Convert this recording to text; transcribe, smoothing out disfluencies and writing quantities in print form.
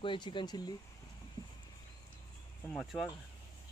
कोई chicken chilli. मछुआ।